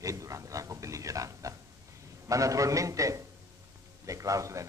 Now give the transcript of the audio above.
E durante la co-belligeranza. Ma naturalmente le clausole.